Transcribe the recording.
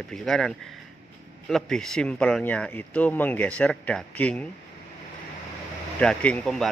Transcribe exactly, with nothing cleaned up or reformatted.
Lebih ke kanan. Lebih simpelnya itu menggeser daging daging pembalok.